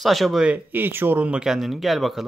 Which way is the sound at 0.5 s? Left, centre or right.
Right.